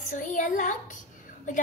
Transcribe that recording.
Så elak. Och